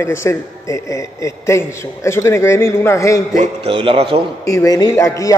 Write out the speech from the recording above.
Que ser extenso. Eso tiene que venir una gente. Bueno, te doy la razón. Y venir aquí.